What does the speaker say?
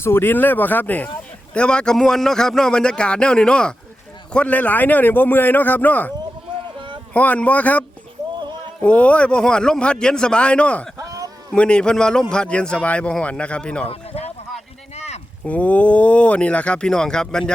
สู่ดินเลยบ่ครับนี่ แต่ว่ากระมวลเนาะครับเนาะบรรยากาศแนวนี้เนาะ คนหลายๆแนวนี่บ่เมื่อยเนาะครับเนาะ ฮ้อนบ่ครับ โอ้ยบ่ฮ้อนลมพัดเย็นสบายเนาะ มื้อนี้เพิ่นว่าลมพัดเย็นสบายบ่ฮ้อนนะครับ พี่น้อง โอ้นี่แหละครับพี่น้องครับบรรยา